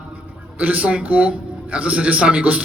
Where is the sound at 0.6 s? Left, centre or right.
Right.